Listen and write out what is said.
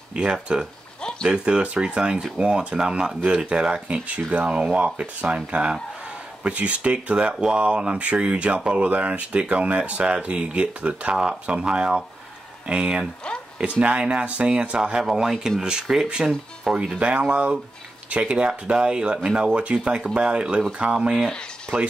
You have to do two or three things at once, and I'm not good at that. I can't chew gum and walk at the same time. But you stick to that wall, and I'm sure you jump over there and stick on that side till you get to the top somehow. And it's 99 cents. I'll have a link in the description for you to download. Check it out today. Let me know what you think about it. Leave a comment. Please.